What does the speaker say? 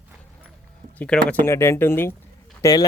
ఇక్కడ ఒక చిన్న డెంట్ ఉంది. టైల్.